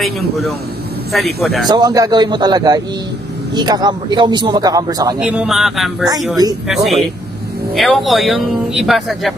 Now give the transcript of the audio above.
Rin yung gulong sa likod ah. So, ang gagawin mo talaga, ikaw mismo magka-camber sa kanya. Hindi mo makakamber yun. Ay, hindi. Kasi, ewan ko, yung iba sa Japan,